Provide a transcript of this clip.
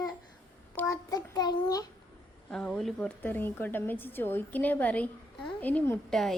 പുറത്തേക്കിറങ്ങി. ആ, ഓല് പുറത്തിറങ്ങിക്കോട്ടെ. അമ്മച്ചി ചോദിക്കണേ പറ. ഇനി മുട്ടായി.